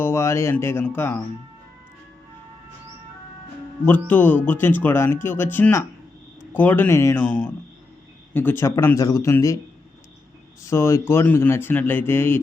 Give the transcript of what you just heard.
అంటే కనుక గుర్తుంచుకోవడానికి ఒక చిన్న కోడ్ని నేను మీకు చెప్పడం జరుగుతుంది. సో ఈ కోడ్ మీకు నచ్చినట్లయితే ఈ